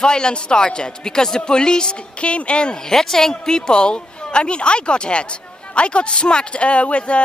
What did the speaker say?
Violence started because the police came in hitting people. I mean, I got hit. I got smacked with.